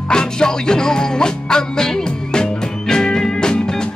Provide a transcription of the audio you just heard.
I'm sure you know what I mean.